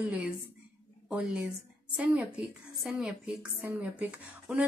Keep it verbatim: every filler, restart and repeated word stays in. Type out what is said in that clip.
Always, always send me a pic, send me a pic, send me a pic. Una.